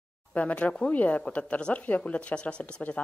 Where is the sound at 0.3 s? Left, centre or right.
Left.